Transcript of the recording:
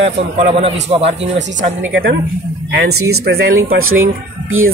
From Kalabhavan Visva Bharati University, Santiniketan, and she is presently pursuing PhD.